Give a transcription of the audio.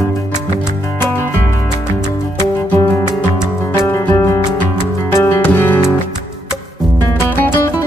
(no speech)